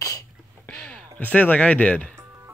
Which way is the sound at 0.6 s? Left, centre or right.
Centre.